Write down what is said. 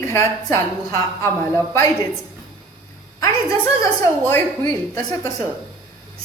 घरात चालू हा आम्हाला पाहिजेच. आणि जसं जसं वय होईल तसं तसं.